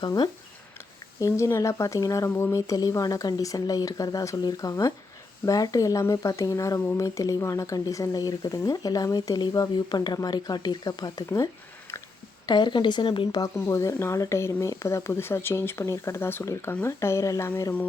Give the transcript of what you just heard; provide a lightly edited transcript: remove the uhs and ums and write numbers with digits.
Engine எல்லாம் பார்த்தீங்கன்னா ரொம்பவுமே தெளிவான கண்டிஷனில் இருக்கிறதா சொல்லியிருக்காங்க. பேட்ரி எல்லாமே பார்த்தீங்கன்னா ரொம்பவுமே தெளிவான கண்டிஷனில் இருக்குதுங்க. எல்லாமே தெளிவாக வியூ பண்ணுற மாதிரி காட்டியிருக்க பார்த்துக்குங்க. டயர் கண்டிஷன் அப்படின்னு பார்க்கும்போது 4 டயருமே இப்போ தான் புதுசாக சேஞ்ச் பண்ணியிருக்கிறதா சொல்லியிருக்காங்க. டயர் எல்லாமே ரொம்ப